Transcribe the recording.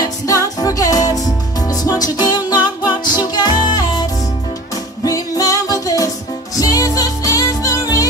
Let's not forget, it's what you give, not what you get. Remember this, Jesus is the